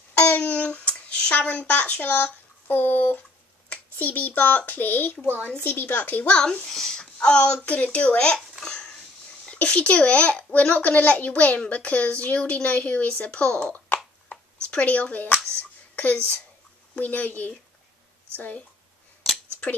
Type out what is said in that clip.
Sharon Batchelor or CB Barkley 1, CB Barkley 1 are gonna do it. If you do it, we're not gonna let you win because you already know who we support. It's pretty obvious because we know you. So it's pretty.